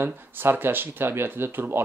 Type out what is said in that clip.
Sarkashlik tabiatida turib.